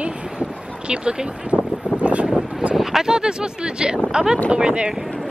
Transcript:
Keep looking. I thought this was legit. I went over there.